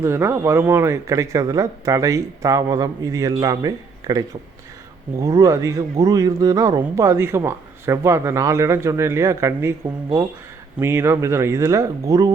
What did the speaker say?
இருந்ததுன்னா வருமானம் கிடைக்கிறதுல தடை, தாமதம் இது எல்லாமே கிடைக்கும். குரு அதிகம், குரு இருந்ததுன்னா ரொம்ப அதிகமாக. செவ்வாய் அந்த 4 இடம் சொன்னேன் இல்லையா, கன்னி, கும்பம், மீனம், மிதுனம், இதில் குரு.